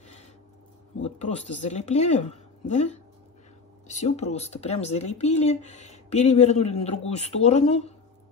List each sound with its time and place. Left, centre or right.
1.0 s speech: centre